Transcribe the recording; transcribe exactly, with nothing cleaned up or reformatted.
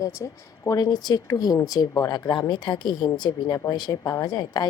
গেছে। করে নিচ্ছি একটু হিমচের বড়া। গ্রামে থাকি, হিমচে বিনা পয়সায় পাওয়া যায়, তাই।